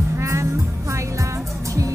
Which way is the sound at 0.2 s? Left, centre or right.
Right.